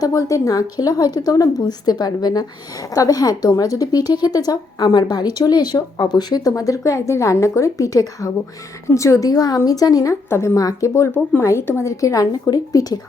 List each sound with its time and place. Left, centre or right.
0.0 s a woman's voice: left
8.9 s a woman's voice: left
10.2 s a woman's voice: left
10.6 s a woman's voice: left
11.9 s a woman's voice: left